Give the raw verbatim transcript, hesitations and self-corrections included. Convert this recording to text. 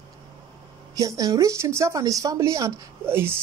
He has enriched himself and his family and his.